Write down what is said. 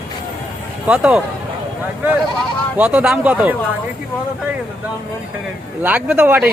কত কত দাম কত লাগবে তো বটে।